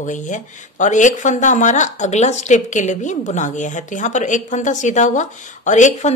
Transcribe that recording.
गई है और एक फंदा हमारा अगला स्टेप के लिए भी बुना गया है। तो यहाँ पर एक फंदा सीधा हुआ और एक फंदा।